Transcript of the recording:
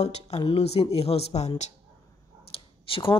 And losing a husband. She come.